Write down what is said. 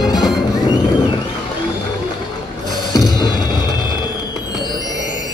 (no speech)